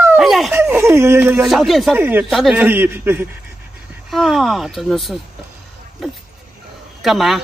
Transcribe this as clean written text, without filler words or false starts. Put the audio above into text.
哎呀，小点声，小点声！啊，真的是，干嘛？